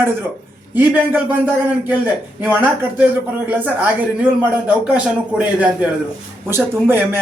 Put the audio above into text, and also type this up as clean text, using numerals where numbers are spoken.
ಮಾಡಿದ್ರು. ಈ ಬ್ಯಾಂಕಲ್ಲಿ ಬಂದಾಗ ನಾನು ಕೇಳಿದೆ, ನೀವು ಹಣ ಕಟ್ತಾ ಇದ್ರು ಪರವಾಗಿಲ್ಲ ಸರ್, ಹಾಗೆ ರಿನ್ಯೂವಲ್ ಮಾಡುವಂಥ ಅವಕಾಶನೂ ಕೂಡ ಇದೆ ಅಂತ ಹೇಳಿದ್ರು. ಬಹುಶಃ ತುಂಬ ಹೆಮ್ಮೆ.